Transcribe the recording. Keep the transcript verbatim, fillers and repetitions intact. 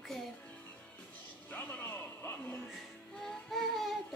Okay.